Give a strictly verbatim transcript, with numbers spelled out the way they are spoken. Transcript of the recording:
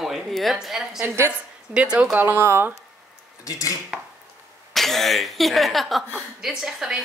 Yep. Ja, het erg is, En dit, dit ook allemaal. Die drie. Nee, nee. Dit is echt alleen.